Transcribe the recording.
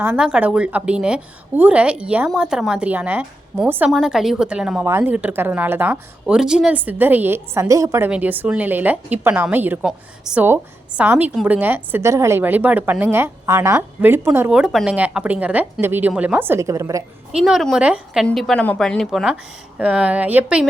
நான் தான் கடவுள் அப்படின்னு ஊரை ஏமாத்துற மாதிரியான மோசமான கலியுகத்தில் நம்ம வாழ்ந்துக்கிட்டு இருக்கிறதுனால தான் ஒரிஜினல் சித்தரையே சந்தேகப்பட வேண்டிய சூழ்நிலையில் இப்போ நாம் இருக்கோம். ஸோ சாமி கும்பிடுங்க, சித்தர்களை வழிபாடு பண்ணுங்க, ஆனால் விழிப்புணர்வோடு பண்ணுங்க அப்படிங்கிறத இந்த வீடியோ மூலமாக சொல்லிக்க விரும்புகிறேன். இன்னொரு முறை கண்டிப்பாக நம்ம பழனி போனால் எப்பயுமே.